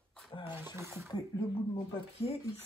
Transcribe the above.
Je vais couper le bout de mon papier ici.